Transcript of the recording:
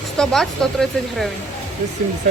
100 бат, 130 гривень. Десь 70.